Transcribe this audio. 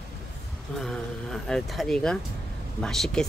아, 알타리가 맛있게.